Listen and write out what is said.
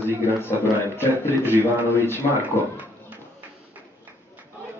Igrač sa brojem 4 Živanović Marko.